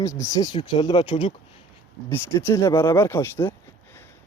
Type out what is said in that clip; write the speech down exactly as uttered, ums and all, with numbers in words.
Bir ses yükseldi ve çocuk bisikletiyle beraber kaçtı.